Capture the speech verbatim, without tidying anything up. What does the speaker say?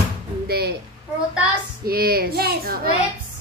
Hindi. Prutas? Yes. Yes. Oo. Grapes?